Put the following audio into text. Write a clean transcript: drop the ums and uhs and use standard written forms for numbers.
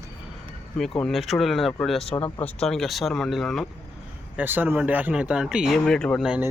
మీకు నెక్స్ట్ వీడియోలో అనేది అప్లోడ్ చేస్తాను. ప్రస్తుతానికి ఎస్ఆర్ మండీలో ఉన్నాం. ఎస్ఆర్ మండి యాక్షన్ అవుతా అంటే ఏం రేట్లు పడినాయి అనేది.